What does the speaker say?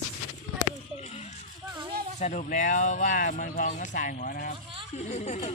สรุปแล้วว่าเมืองทองก็สายหัวนะครับ